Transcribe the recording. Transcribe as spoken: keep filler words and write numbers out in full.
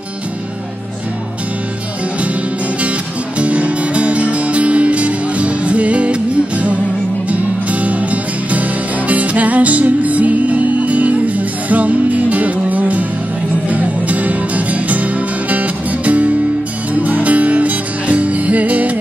There you go, flashing fever from your eyes.